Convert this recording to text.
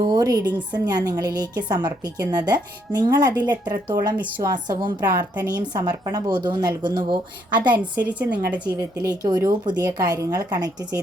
റീഡിങ്സും ഞാൻ നിങ്ങളിലേക്ക് സമർപ്പിക്കുന്നത്. നിങ്ങളതിൽ എത്രത്തോളം വിശ്വാസവും പ്രാർത്ഥനയും സമർപ്പണബോധവും നൽകുന്നുവോ അതനുസരിച്ച് നിങ്ങളുടെ ജീവിതത്തിലേക്ക് ഓരോ പുതിയ കാര്യങ്ങൾ കണക്ട് ചെയ്ത്.